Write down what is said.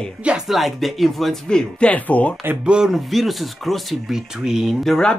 Just like the influenza virus. Therefore, airborne viruses crossing between the